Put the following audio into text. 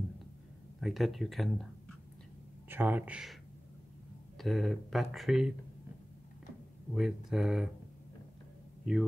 Like that you can charge the battery with